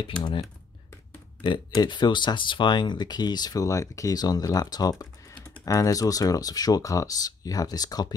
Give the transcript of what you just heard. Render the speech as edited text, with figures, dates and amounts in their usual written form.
On it. It feels satisfying. The keys feel like the keys on the laptop, and there's also lots of shortcuts. You have this copy.